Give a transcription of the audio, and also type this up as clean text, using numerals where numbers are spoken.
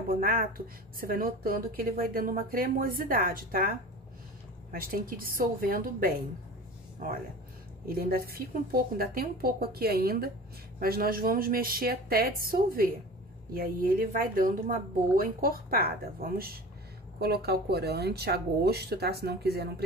Bicarbonato, você vai notando que ele vai dando uma cremosidade, tá? Mas tem que ir dissolvendo bem. Olha, ele ainda fica um pouco, ainda tem um pouco aqui ainda, mas nós vamos mexer até dissolver. E aí ele vai dando uma boa encorpada. Vamos colocar o corante a gosto, tá? Se não quiser, não precisa.